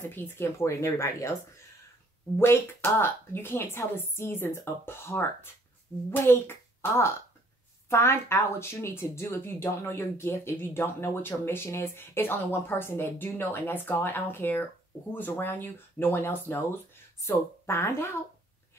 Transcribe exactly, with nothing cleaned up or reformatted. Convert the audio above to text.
In peace, Kim Porter and everybody else. Wake up. You can't tell the seasons apart. Wake up. Find out what you need to do. If you don't know your gift, if you don't know what your mission is, it's only one person that do know, and that's God. I don't care who's around you. No one else knows. So find out.